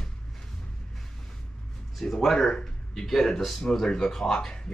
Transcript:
See, the wetter you get it, the smoother the caulk.